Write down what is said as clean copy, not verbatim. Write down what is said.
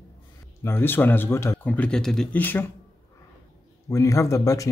Now this one has got a complicated issue. When you have the battery